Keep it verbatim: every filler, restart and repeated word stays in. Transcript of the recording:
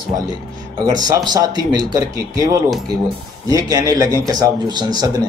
वाले अगर सब साथी मिलकर के केवल और केवल ये कहने लगे कि साहब जो संसद ने।